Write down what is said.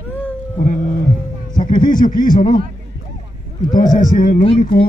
Por el sacrificio que hizo, ¿no? Entonces, lo único.